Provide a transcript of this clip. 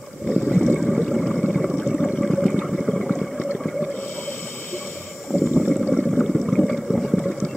(no speech)